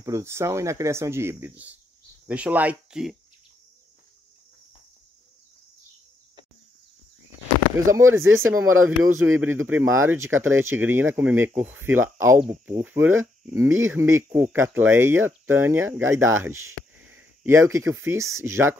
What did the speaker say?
Produção e na criação de híbridos. Deixa o like. Meus amores, esse é meu maravilhoso híbrido primário de Cattleya tigrina com Myrmecophila albopúrpura, Myrmecocattleya Tânia Gaidard. E aí o que que eu fiz? Já